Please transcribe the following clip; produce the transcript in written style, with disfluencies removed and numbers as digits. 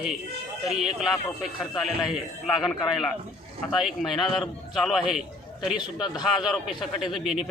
आहे तरी 1 लाख रुपये खर्च आलेला आहे लागण करायला. आता एक महिना जर चालू आहे तरीसुद्धा 10,000 रुपये सकट याचं बेनिफिट.